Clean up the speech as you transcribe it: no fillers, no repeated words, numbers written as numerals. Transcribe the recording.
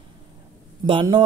52